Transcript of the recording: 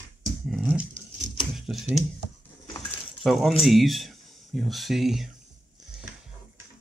Alright, just to see. So on these, you'll see.